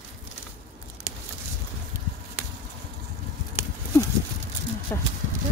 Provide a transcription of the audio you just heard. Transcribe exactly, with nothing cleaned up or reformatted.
นี่ค่ะ